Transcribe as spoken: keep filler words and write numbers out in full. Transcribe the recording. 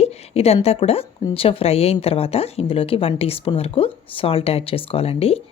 ఇదంతా కూడా కొంచెం ఫ్రై అయిన తర్వాత ఇందులోకి one tea spoon వరకు సాల్ట్ యాడ్ చేసుకోవాలండి.